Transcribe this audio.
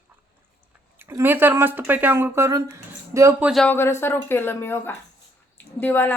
मी तर मस्तपैकी आंघोळ करून देवपूजा वगैरे सर्व केलं मी. हो का, दिवा.